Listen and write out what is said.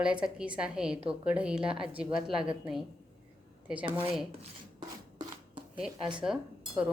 पोळ्याचा किस आहे तो कढईला अजिबात लागत नाही, त्याच्यामुळे हे असं करून.